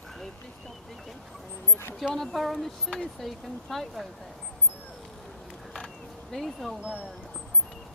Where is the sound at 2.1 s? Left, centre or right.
Centre.